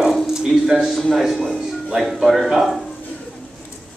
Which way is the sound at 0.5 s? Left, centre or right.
Centre.